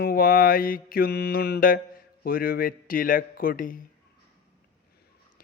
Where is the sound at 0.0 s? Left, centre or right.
Left.